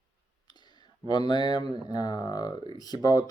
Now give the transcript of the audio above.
Вони хіба от.